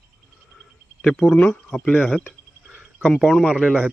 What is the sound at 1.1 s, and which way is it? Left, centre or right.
Speech, centre.